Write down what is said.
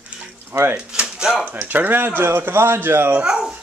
All right. No. All right, turn around, Joe. Come on, Joe. No.